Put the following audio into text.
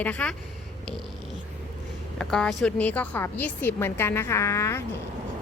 นะคะ นี่ แล้วก็ชุดนี้ก็ขอบ 20 เหมือนกันนะคะนี่